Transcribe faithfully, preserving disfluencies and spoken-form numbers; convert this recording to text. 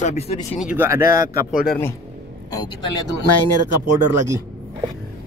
Habis itu di sini juga ada cup holder nih. Kita lihat dulu. Nah, ini ada cup holder lagi.